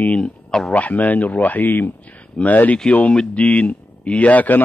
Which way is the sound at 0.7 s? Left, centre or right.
Left.